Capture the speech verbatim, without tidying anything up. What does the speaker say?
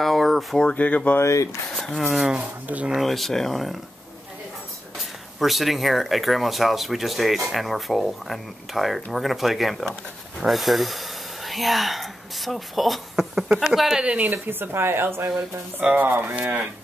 Hour, four gigabyte. I don't know. It doesn't really say on it. We're sitting here at Grandma's house. We just ate and we're full and tired. And we're gonna play a game though. Right, Jody? Yeah, I'm so full. I'm glad I didn't eat a piece of pie, else I would have been sick. Oh man.